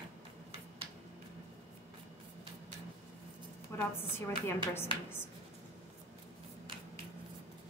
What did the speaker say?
What else is here with the Empress, please?